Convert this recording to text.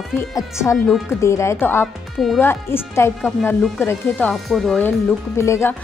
काफ़ी अच्छा लुक दे रहा है। तो आप पूरा इस टाइप का अपना लुक रखें तो आपको रॉयल लुक मिलेगा।